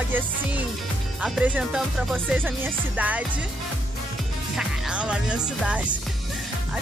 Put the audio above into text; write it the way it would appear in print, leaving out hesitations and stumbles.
Assim, apresentando para vocês a minha cidade. Caramba, a minha cidade. A